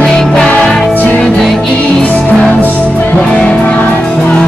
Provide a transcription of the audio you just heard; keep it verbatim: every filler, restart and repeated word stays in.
Back to the East Coast when I